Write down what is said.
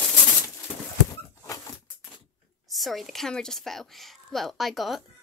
Sorry, the camera just fell. Well, I got.